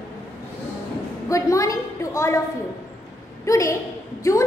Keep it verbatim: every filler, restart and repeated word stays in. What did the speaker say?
Good morning to all of you. Today, June.